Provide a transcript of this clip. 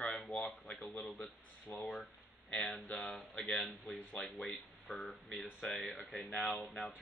Try and walk like a little bit slower, and again, please like wait for me to say, okay, now.